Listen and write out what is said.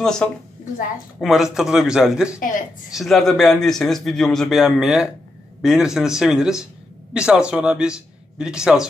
Nasıl? Güzel. Umarız tadı da güzeldir. Evet. Sizler de beğendiyseniz videomuzu beğenirseniz seviniriz. Bir saat sonra biz 1-2 saat